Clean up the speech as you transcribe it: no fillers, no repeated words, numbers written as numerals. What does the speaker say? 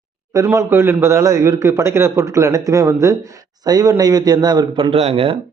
பெருமாள் கோவில் என்பதால் இவருக்கு படைக்கிற பொருட்கள் அனைத்துமே வந்து சைவ நைவேத்தியம் தான் இவருக்கு பண்ணுறாங்க.